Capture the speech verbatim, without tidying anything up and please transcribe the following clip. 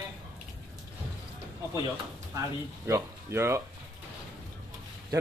Apa ya? Lali. Yo, yo.